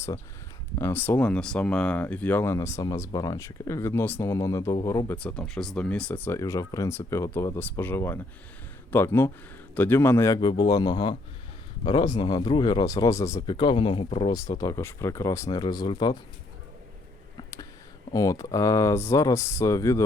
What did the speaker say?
Солене саме і в'ялене саме з баранчика. І відносно воно недовго робиться, там щось до місяця і вже в принципі готове до споживання. Так, ну тоді в мене якби була нога. Раз нога, другий раз, раз я запікав ногу, просто також прекрасний результат. От, а зараз відео.